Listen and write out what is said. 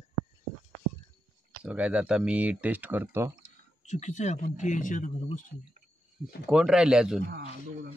So guys, आता मी test करतो. चुकीचं आहे, आपण ती यायची आता घर बसतो. कोण राहिले अजून?